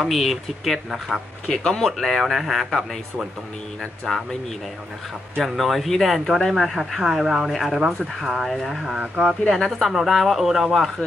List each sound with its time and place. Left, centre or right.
0.0 s speech: centre
1.5 s speech: centre
1.9 s speech: centre
4.1 s speech: centre
5.4 s speech: centre
7.0 s speech: centre
8.8 s speech: centre
9.5 s speech: centre